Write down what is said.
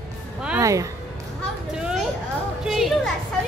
One, Ay. two, three.